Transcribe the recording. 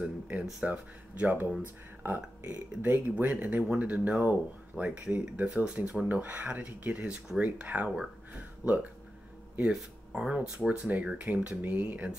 And stuff, jawbones. They went and they wanted to know, like the Philistines wanted to know, how did he get his great power? Look, if Arnold Schwarzenegger came to me and